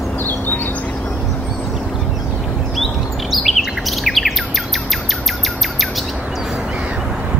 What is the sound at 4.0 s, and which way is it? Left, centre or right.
Bird, centre.